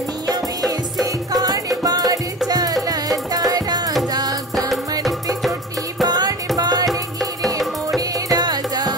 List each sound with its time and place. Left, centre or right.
1.3 s music: right
6.0 s music: right
8.3 s music: right